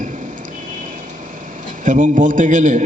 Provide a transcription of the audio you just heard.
এবং বলতে গেলে।